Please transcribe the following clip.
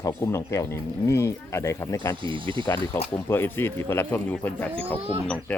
เข้ากลุ่มน้องแต้วนี่มีอะไรครับในการที่วิธีการที่เข้ากลุ่มเพื่อ FC ที่เพิ่นรับชมอยู่เพิ่นอยากสิเข้ากลุ่มน้องแต้ว